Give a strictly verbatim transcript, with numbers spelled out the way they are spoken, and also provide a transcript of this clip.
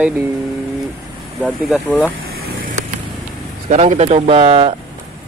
Diganti gasfull. Sekarang kita coba.